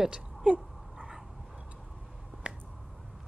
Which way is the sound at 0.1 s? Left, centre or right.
Right.